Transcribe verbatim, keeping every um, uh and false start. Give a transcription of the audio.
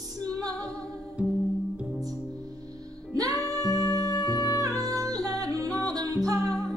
Smart. Never let more than.